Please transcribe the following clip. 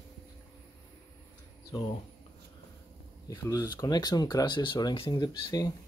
So if it loses connection, crashes or anything the PC,